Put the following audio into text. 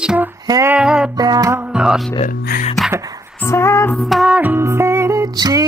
Your hair down. Oh shit. Sapphire and faded jeans.